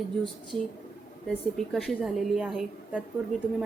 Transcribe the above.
ज्यूसची recipe कशी झालेली आहे. तत्पूर्वी तुम्ही.